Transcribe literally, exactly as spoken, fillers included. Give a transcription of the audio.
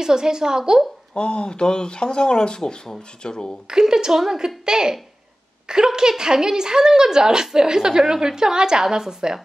세수하고. 아, 난 상상을 할 수가 없어, 진짜로. 근데 저는 그때 그렇게 당연히 사는 건 줄 알았어요. 그래서 별로 불평하지 않았었어요.